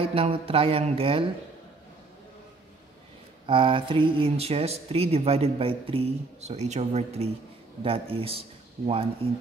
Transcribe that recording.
Height ng triangle, 3 inches, 3 divided by 3, so h over 3, that is 1 inch.